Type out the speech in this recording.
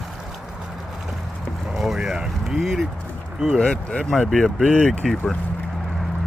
Oh yeah, get it. Ooh, that might be a big keeper.